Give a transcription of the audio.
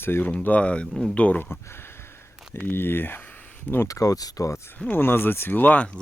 Це ерунда, ну, дорого. І, ну, така от ситуація. Ну, вона зацвіла.